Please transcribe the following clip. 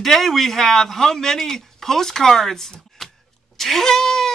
Today we have how many postcards? 10!